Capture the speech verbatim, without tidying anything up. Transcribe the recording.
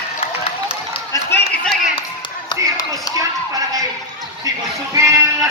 Last twenty seconds. Circus shot para kay Sigosupil.